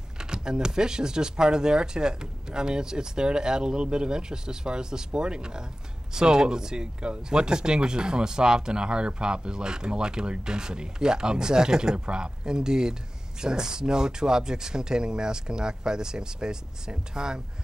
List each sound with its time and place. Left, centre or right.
0.2 s speech: centre